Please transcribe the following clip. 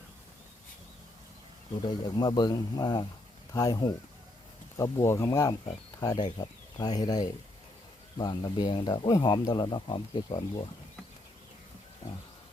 ผู้ใดอยากมาเบิงมาถ่ายรูป กับบัวงามๆก็ถ่ายได้ครับถ่ายให้ได้ บ้านระเบียงดาวโอ้ยหอมตลอดเนาะหอมเกสรบัว